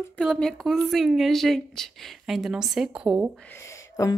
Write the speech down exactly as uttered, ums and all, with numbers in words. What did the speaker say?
Pela minha cozinha, gente. Ainda não secou. Vamos